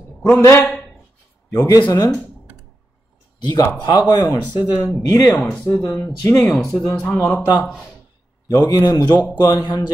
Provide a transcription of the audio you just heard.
그런데 여기에서는 네가 과거형을 쓰든 미래형을 쓰든 진행형을 쓰든 상관없다. 여기는 무조건 현재.